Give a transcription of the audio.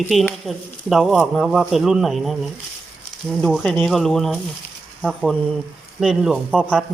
พี่ๆน่าจะเดาออกนะครับว่าเป็นรุ่นไหนนะเนี่ย ดูแค่นี้ก็รู้นะ ถ้าคนเล่นหลวงพ่อพัด